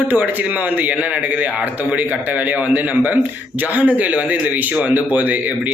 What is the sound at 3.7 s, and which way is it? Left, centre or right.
A man's voice, right.